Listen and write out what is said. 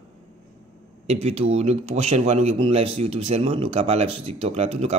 Epi tou, nou, pwochèn fwa nou gen pou nou live sou YouTube sèlman, nou ka pa live sou TikTok la tou, nou ka.